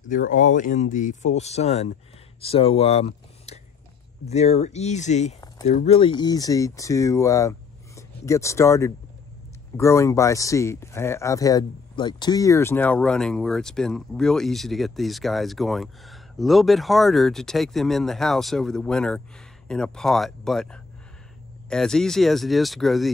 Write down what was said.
They're all in the full sun. So they're easy. They're really easy to get started growing by seed. I've had like 2 years now running where it's been real easy to get these guys going. A little bit harder to take them in the house over the winter in a pot, but as easy as it is to grow these.